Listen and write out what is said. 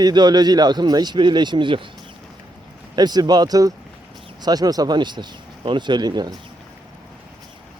İdeolojiyle, akımla hiçbiriyle işimiz yok. Hepsi batıl, saçma sapan işler. Onu söyleyeyim yani.